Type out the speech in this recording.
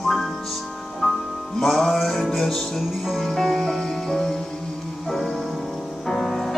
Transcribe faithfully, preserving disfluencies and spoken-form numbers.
My destiny.